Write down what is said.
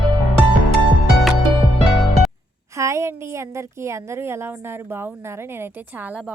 Hi అండి అందరికీ. అందరూ ఎలా ఉన్నారు? బాగున్నారా? నేనైతే చాలా.